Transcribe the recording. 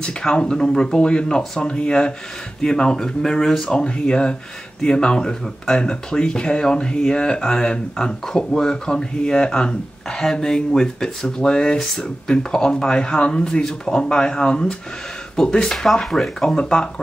To count the number of bullion knots on here, the amount of mirrors on here, the amount of applique on here, and cutwork on here, and hemming with bits of lace that have been put on by hand. These were put on by hand. But this fabric on the background